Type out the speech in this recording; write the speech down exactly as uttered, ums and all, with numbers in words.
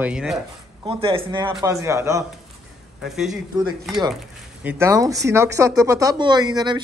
Aí, né? É. Acontece, né, rapaziada? Ó, nós fez de tudo aqui, ó. Então, sinal que sua tampa tá boa ainda, né, bicho?